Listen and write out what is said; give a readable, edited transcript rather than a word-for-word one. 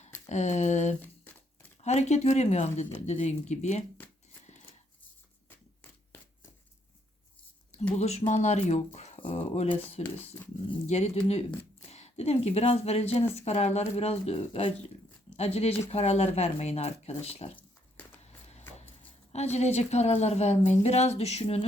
Hareket göremiyorum dediğim gibi. Buluşmalar yok. Öyle geri dönü. Dedim ki biraz vereceğiniz kararları biraz aceleci kararlar vermeyin arkadaşlar. Aceleci kararlar vermeyin. Biraz düşünün.